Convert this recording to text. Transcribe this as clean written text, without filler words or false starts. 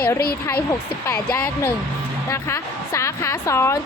รีไทย 68 แยก 1 นะคะ สาขา 2